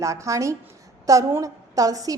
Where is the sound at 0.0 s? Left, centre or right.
Right.